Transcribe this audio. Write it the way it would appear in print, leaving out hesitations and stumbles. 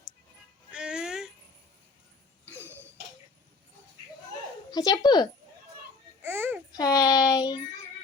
చెప్పు. హాయ్.